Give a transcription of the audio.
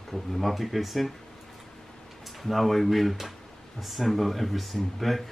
Problematic, I think. Now I will assemble everything back.